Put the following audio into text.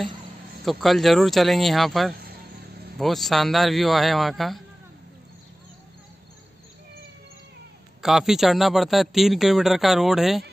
तो कल ज़रूर चलेंगे यहाँ पर, बहुत शानदार व्यू है वहाँ का। काफ़ी चढ़ना पड़ता है, 3 किलोमीटर का रोड है।